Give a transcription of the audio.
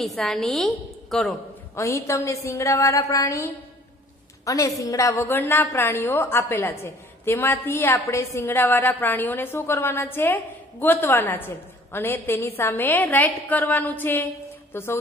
નિશાની કરો. અહીં તમને શિંગડાવાળા પ્રાણી અને શિંગડા વગરના પ્રાણીઓ આપેલા છે. તેમાંથી આપણે શિંગડાવાળા પ્રાણીઓને શું કરવાના છે? ગોતવાના છે અને તેની સામે રાઈટ કરવાનું છે. તો સૌ